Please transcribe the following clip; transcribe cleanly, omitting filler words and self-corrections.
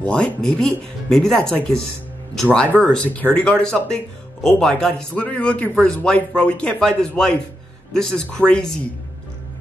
What? Maybe that's like his driver or security guard or something? Oh my god, he's literally looking for his wife, bro. He can't find his wife. This is crazy.